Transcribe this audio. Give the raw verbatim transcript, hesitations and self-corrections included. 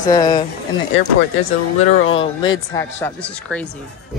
Uh, in the airport, there's a literal Lids hat shop. This is crazy.